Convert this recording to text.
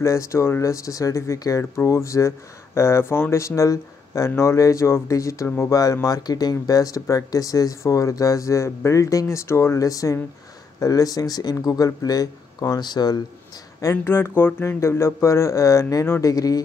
Play Store list certificate proves foundational knowledge of digital mobile marketing best practices for thus building store listings in Google Play Console. Android Kotlin developer Nanodegree.